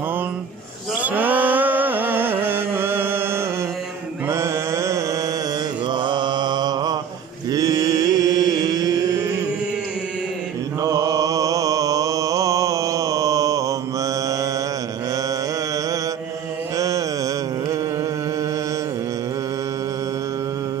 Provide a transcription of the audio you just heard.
Σε μεγαλύνομεν.